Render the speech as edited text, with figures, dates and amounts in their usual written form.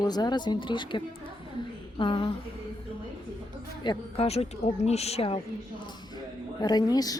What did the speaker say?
Зараз він трішки, як кажуть, обніщав. Раніше.